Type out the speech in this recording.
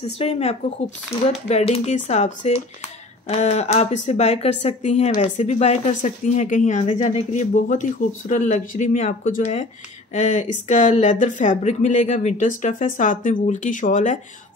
Sister, ये मैं आपको खूबसूरत वेडिंग के हिसाब से आप इसे बाय कर सकती हैं, वैसे भी बाय कर सकती हैं कहीं आने जाने के लिए। बहुत ही खूबसूरत लग्जरी में आपको जो है इसका लेदर फैब्रिक मिलेगा, विंटर स्टफ है, साथ में वूल की शॉल है।